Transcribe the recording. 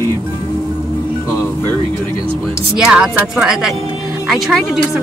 Very good against wind. Yeah, that's what I tried to do some.